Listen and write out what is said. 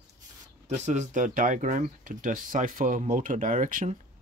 This is the diagram to decipher motor direction.